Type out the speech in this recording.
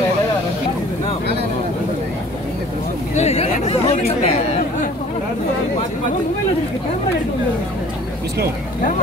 Vishnu.